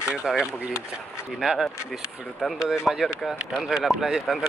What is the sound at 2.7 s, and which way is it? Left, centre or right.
Speech, centre.